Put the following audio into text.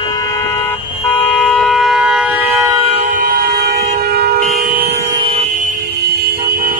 (no speech)